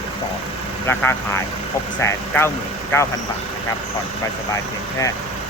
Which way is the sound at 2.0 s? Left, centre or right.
Centre.